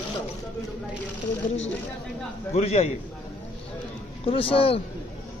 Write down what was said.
गुरुजी आइए। गुरु सर।